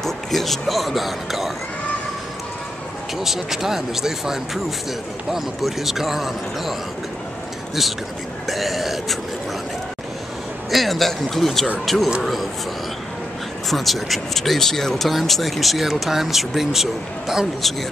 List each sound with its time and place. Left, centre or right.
0.0 s speech: centre
3.2 s speech: centre
8.5 s speech: centre
10.7 s speech: centre
13.7 s speech: centre